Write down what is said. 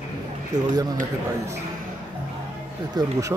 Que gobiernan este país. Estoy orgulloso.